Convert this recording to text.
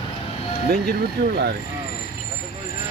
বেঞ্জির বিক্রি হলো আর।